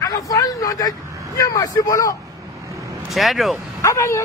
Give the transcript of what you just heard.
A ka farali ɲɔgɔn tɛ diɲɛ maa si bolo. Tiɲɛ don. A bɛ.